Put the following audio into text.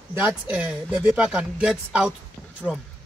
that the vapor can get out from.